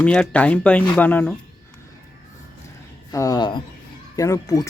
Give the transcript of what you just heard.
আমি আর টাইম পাইনি বানানো, কেন।